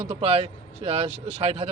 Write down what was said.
প্রায় 60,000।